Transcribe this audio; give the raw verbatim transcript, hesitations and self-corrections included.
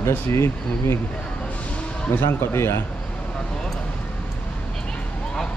Ada sih, tapi masangkot dia.